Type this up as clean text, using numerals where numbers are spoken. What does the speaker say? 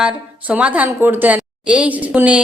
সমাধান করতেন। এই শুনে।